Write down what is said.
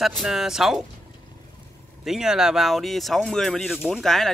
Sắt 6. Tính là vào đi 60 mà đi được 4 cái là.